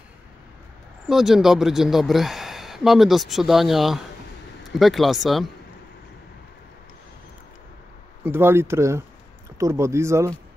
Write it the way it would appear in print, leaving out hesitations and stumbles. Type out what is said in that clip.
No dzień dobry, dzień dobry. Mamy do sprzedania B-klasę. 2 litry turbo diesel.